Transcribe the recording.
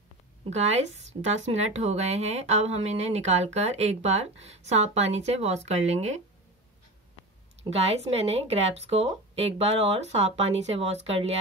Guys 10 minute हो गए हैं। अब हम इन्हें निकालकर एक बार साफ पानी से वॉश कर लेंगे। गाइस मैंने ग्रेप्स को एक बार और साफ पानी से वॉश कर लिया।